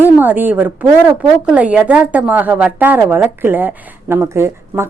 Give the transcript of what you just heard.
மாதிரி இவர் போகிற போக்கில் யதார்த்தமாக வட்டார வழக்கில் நமக்கு.